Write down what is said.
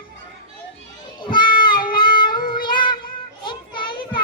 झाड लावूया, एक तरी.